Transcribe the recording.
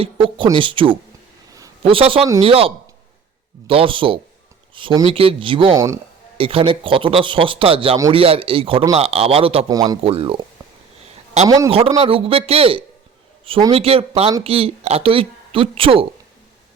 পক্ষ নিশ্চুপ, প্রশাসন নীরব দর্শক। শ্রমিকের জীবন এখানে কতটা সস্তা, জামুরিয়ার এই ঘটনা আবারও তা প্রমাণ করল। এমন ঘটনা রুখবে কে? শ্রমিকের প্রাণ কি এতই তুচ্ছ?